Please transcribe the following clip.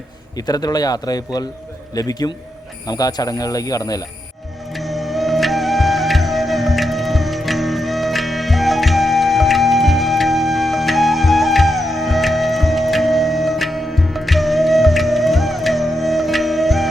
ഇത്തരത്തിലുള്ള യാത്രയയപ്പുകൾ ലഭിക്കും. നമുക്ക് ആ ചടങ്ങുകളിലേക്ക് കടന്നില്ല.